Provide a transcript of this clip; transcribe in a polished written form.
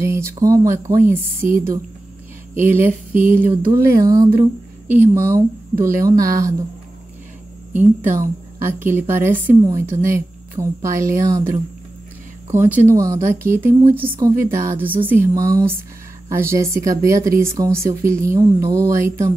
Gente, como é conhecido, ele é filho do Leandro, irmão do Leonardo. Então, aqui ele parece muito, né, com o pai Leandro. Continuando aqui, tem muitos convidados, os irmãos, a Jéssica Beatriz com o seu filhinho Noah e também.